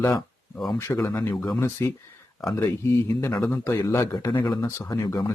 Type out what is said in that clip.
ಅಂಶಗಳನ್ನ ನೀವು ಗಮನಿಸಿ, ಅಂದ್ರೆ ಈ ಹಿಂದೆ ನಡೆದಂತ ಎಲ್ಲಾ ಘಟನೆಗಳನ್ನ ಸಹ ನೀವು ಗಮನಿಸಿ.